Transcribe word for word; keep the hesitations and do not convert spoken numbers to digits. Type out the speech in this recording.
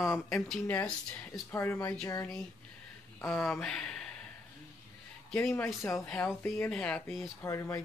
Um, empty nest is part of my journey. Um, getting myself healthy and happy is part of my